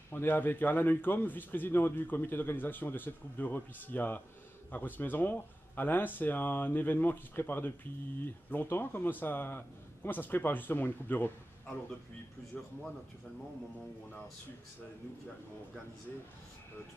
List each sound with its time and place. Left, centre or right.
0.1 s speech: left